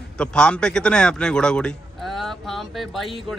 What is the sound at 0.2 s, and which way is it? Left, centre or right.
A man's voice, centre.